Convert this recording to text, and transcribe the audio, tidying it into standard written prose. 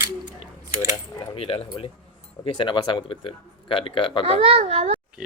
So dah, alhamdulillah lah boleh. Okey, saya nak pasang betul-betul dekat pagar. Okey.